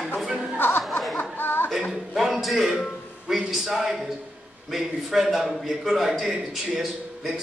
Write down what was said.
Loving. And one day we decided, me and my friend, that it would be a good idea to chase Lindsay.